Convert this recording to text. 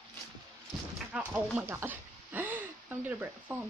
Oh my god. I'm gonna fall.